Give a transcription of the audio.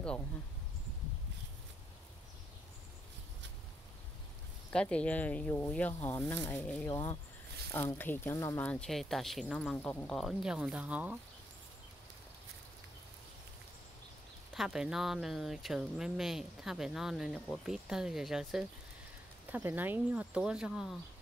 Gầu ha. Cái thì dù do họ năng ấy do khi cho nó mà chơi ta chỉ nó mà còn có nhau đó họ. Thà phải nó nữa chờ mê mê, thà phải nó nữa có biết tơ rồi rồi chứ, thà phải nó ít nhỏ tua ra.